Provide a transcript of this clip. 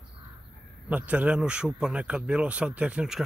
Na terenu šupa nekad bilo, sad tehnička.